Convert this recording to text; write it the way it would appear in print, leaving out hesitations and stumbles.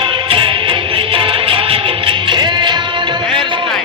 Hair style.